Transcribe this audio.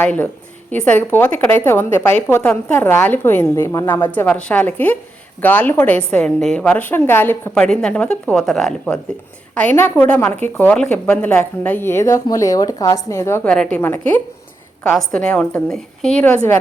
కాయలు ఈసరికి పూత ఇక్కడైతే ఉంది, పై పూత అంతా రాలిపోయింది. మొన్న మధ్య వర్షాలకి గాలి కూడా వేసేయండి. వర్షం గాలి పడిందంటే మాత్రం పూత రాలిపోద్ది. అయినా కూడా మనకి కూరలకు ఇబ్బంది లేకుండా ఏదో ఒక మూల ఏవోటి కాస్తున్న ఏదో ఒక వెరైటీ మనకి కాస్తూనే ఉంటుంది. ఈరోజు.